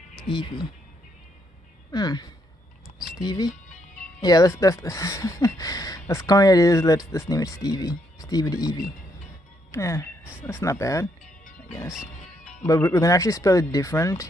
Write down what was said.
Eevee. Stevie? Yeah, that's corny it is. Let's name it Stevie. Stevie the Eevee. Yeah, that's not bad, I guess. But we're going to actually spell it different.